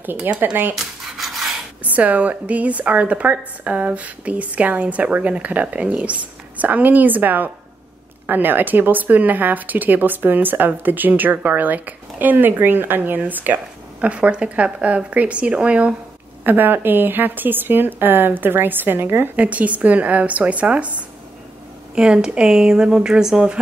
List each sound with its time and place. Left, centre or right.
0.3 s a woman's voice: right
0.7 s a sound: centre
1.9 s a woman's voice: right
14.0 s a woman's voice: right
16.4 s a woman's voice: right
19.3 s a woman's voice: right
21.9 s speech: centre